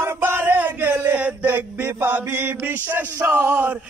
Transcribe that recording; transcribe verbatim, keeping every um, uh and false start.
দরবারে গেলে দেখবি পাবি বিশ্বেশ্বর।